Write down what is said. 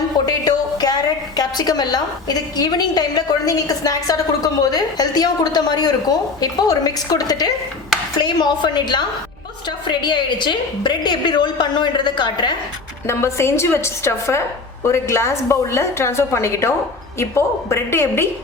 Potato, carrot, capsicum எல்லாம். இது evening டைம்ல குழந்தைங்களுக்கு ஸ்நாக்ஸாக கொடுக்கும்போது ஹெல்த்தியாகவும் கொடுத்த மாதிரியும் இருக்கும். இப்போ ஒரு மிக்ஸ் கொடுத்துட்டு ஃப்ளேம் ஆஃப் பண்ணிடலாம். இப்போ ஸ்டஃப் ரெடி ஆயிடுச்சு. பிரெட் எப்படி ரோல் பண்ணுன்றதை காட்டுறேன். நம்ம செஞ்சு வச்ச ஸ்டஃப்பை ஒரு கிளாஸ் பவுலில் ட்ரான்ஸ்ஃபர் பண்ணிக்கிட்டோம். இப்போது பிரெட் எப்படி